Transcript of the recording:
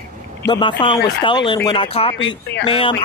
But my phone was stolen when I copied. Ma'am,